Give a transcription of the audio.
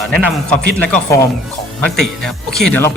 แนะนำความฟิตและก็ฟอร์มของนักเตะนะครับโอเคเดี๋ยวเรา